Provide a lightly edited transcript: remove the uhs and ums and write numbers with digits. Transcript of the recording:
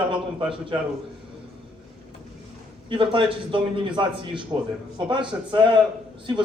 Агроном в першу чергу. І вертаючись до мінімізації шкоди. По-перше, це всі ви.